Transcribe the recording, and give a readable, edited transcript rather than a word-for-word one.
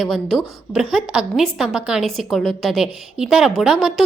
ಒಂದು ಬೃಹತ್ ಅಗ್ನಿಸ್ತಂಭ ಕಾಣಿಸಿಕೊಳ್ಳುತ್ತದೆ. ಇದರ ಬುಡ ಮತ್ತು.